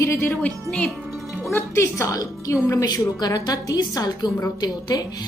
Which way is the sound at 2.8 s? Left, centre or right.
Left.